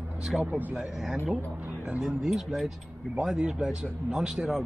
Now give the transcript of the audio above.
Scalpel blade handle, and then these blades, you buy these blades, non-sterile.